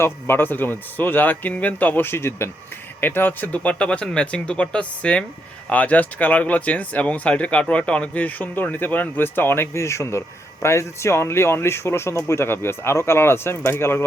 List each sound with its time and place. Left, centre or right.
0.0 s speech: left